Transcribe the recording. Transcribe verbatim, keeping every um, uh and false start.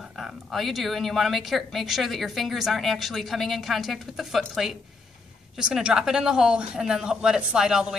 Um, all you do, and you want to make, make sure that your fingers aren't actually coming in contact with the foot plate. Just going to drop it in the hole and then let it slide all the way.